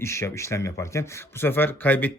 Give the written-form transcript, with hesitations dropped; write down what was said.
İşlem yaparken bu sefer kaybettiği